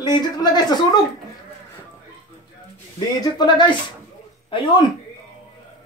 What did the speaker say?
Legit pala guys, nasunog. Legit pala guys. Ayun.